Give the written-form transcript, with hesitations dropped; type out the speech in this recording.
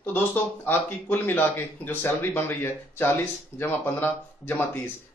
तो दोस्तों, आपकी कुल मिला के जो सैलरी बन रही है 40 जमा 15 जमा 30।